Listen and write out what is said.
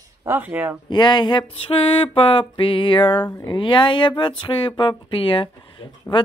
Ach ja. Jij hebt schuurpapier. Jij hebt het schuurpapier. Wat